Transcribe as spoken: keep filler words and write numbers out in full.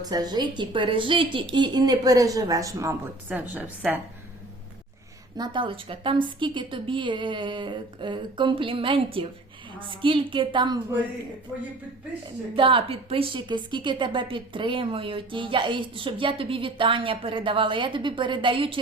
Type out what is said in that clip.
Це жить і пережить, і, і не переживеш, мабуть, це вже все. Наталочка, там скільки тобі е, е, компліментів, скільки там Твої, твої підписчики? Да, підписчики, скільки тебе підтримують, і я, і щоб я тобі вітання передавала, я тобі передаю.